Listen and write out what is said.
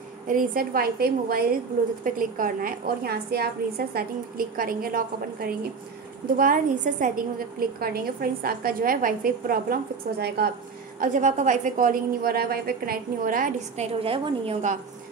Reset wifi mobile Bluetooth पे click करना है और यहाँ से आप reset setting click करेंगे, लॉक ओपन करेंगे, दोबारा रीसेट सेटिंग में क्लिक कर देंगे। फ्रेंड्स आपका जो है wifi problem fix हो जाएगा। और जब आपका वाईफाई कॉलिंग नहीं हो रहा है, वाईफाई कनेक्ट नहीं हो रहा है, डिस्कनेक्ट हो जाए, वो नहीं होगा।